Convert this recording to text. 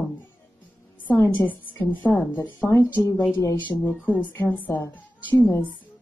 Scientists confirm that 5G radiation will cause cancer, tumors.